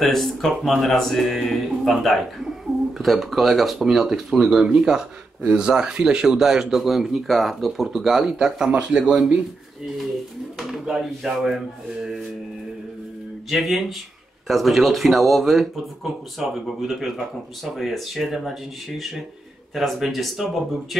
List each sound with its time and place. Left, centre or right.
0.0 s speech: centre
5.5 s speech: centre
10.6 s speech: centre
13.5 s speech: centre